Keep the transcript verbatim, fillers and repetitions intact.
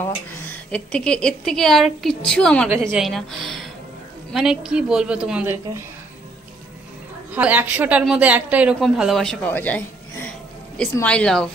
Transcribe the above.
এর থেকে এর থেকে আর কিচ্ছু আমার কাছে চাই না। মানে কি বলবো তোমাদেরকে, একশোটার মধ্যে একটা এরকম ভালোবাসা পাওয়া যায়। It's my love.